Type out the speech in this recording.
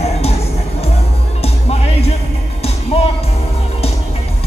My agent, Mark.